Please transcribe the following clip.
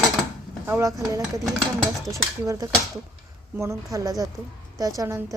बघा, आवळा खाल्लेला कधीही चांगला असतो, शक्तिवर्धक असतो म्हणून खाल्ला जातो. त्याच्यानंतर.